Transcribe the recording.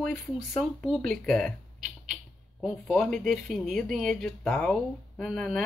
E função pública, conforme definido em edital, nananã.